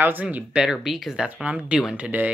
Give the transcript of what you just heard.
You better be, because that's what I'm doing today.